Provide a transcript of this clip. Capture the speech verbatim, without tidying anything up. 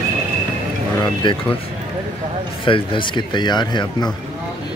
और आप देखो सज धज के तैयार है अपना।